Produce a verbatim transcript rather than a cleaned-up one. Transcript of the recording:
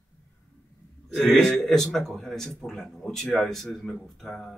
¿Escribís? Eh, eso me coge a veces por la noche, a veces me gusta.